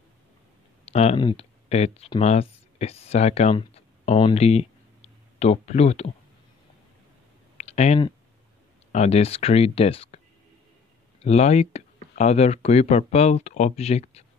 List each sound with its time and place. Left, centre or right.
0.8 s speech: left
7.5 s a sound: left
8.9 s speech: left
11.2 s speech: left